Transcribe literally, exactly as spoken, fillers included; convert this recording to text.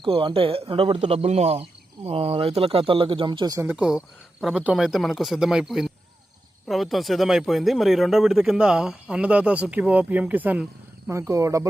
అంటే రెండో విడత డబ్బులను ఆ, రైతుల ఖాతాల్లోకి జమ చేసేందుకు ప్రభుత్వం అయితే మనకు సిద్ధమైపోయింది. ప్రభుత్వం సిద్ధమైపోయింది. మరి రెండో విడత కింద అన్నదాత సుఖీభవ, పిఎం కిసాన్ మనకు డబ్బులు.